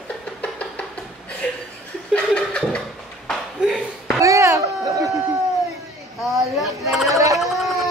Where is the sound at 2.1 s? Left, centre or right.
Left.